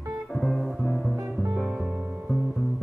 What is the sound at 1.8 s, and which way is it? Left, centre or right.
Music, centre.